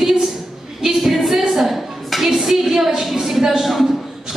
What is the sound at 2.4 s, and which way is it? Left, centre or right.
A woman's voice, centre.